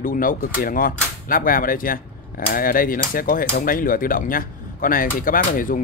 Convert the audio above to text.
Đun nấu cực kỳ là ngon. Lắp ga vào đây chị em. Đấy, ở đây thì nó sẽ có hệ thống đánh lửa tự động nhá. Con này thì các bác có thể dùng.